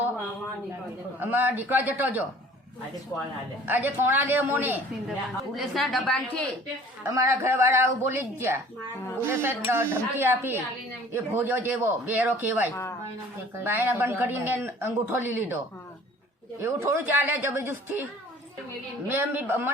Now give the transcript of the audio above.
અમારા દીકરા જતો જો આજે કોણ આલે મોને પોલીસના દબાણથી અમારા ઘરવાળા આવું બોલી જ ગયા. પોલીસે ધમકી આપી, એ ભોજો જેવો બેરો કહેવાય, બાયણા બંધ કરીને અંગૂઠો લઈ લીધો. એવું થોડું ચાલે જબરજસ્તી. મેં બી.